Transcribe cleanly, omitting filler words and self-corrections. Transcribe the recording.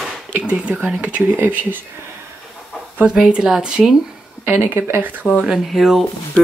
Ik denk, dan kan ik het jullie eventjes wat beter laten zien. En ik heb echt gewoon een heel